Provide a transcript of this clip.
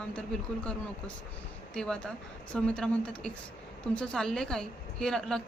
तर बिलकुल करू नकोस. तेव्हा आता सौमित्रा म्हणतात, तुमचं चाललंय काय हे?